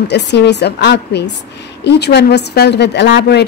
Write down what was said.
A series of archways. Each one was filled with elaborate